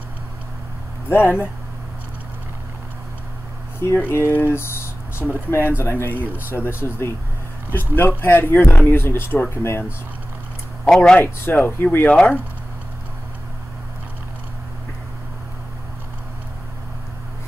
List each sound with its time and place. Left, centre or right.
1.0 s speech: left
4.1 s speech: left
10.9 s speech: centre
11.1 s speech: left
12.1 s speech: centre